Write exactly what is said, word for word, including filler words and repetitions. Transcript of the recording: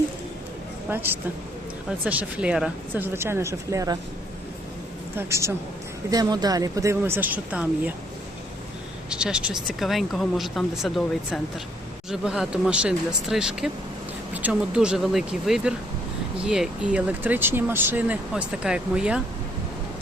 Бачите? Але це шефлера. Це ж звичайна шефлера. Так що йдемо далі, подивимося, що там є. Ще щось цікавенького, може, там, де садовий центр. Дуже багато машин для стрижки, причому дуже великий вибір. Є і електричні машини, ось така, як моя.